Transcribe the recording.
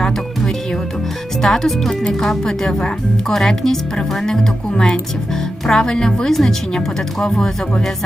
Періоду, статус платника ПДВ, коректність первинних документів, правильне визначення податкового зобов'язання.